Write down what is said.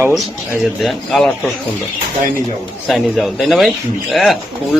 আউল, এই যে দেন, কালারটা সুন্দর। চাইনিজ আউল। চাইনিজ আউল, তাই না ভাই? হ্যাঁ, ফুল।